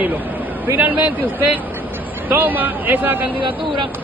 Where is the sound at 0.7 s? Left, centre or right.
Right.